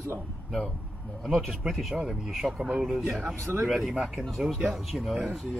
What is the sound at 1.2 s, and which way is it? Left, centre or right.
Speech, centre.